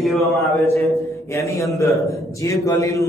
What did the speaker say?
લેવામાં આવે છે. એની અંદર જે કલીલ.